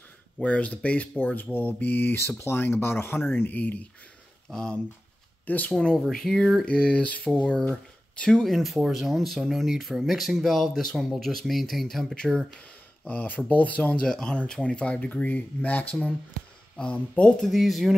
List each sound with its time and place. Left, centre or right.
0.4 s speech: left
4.5 s speech: centre
6.1 s a sound: centre
6.6 s speech: centre
8.5 s speech: centre
13.0 s speech: left
14.0 s speech: centre
17.4 s speech: centre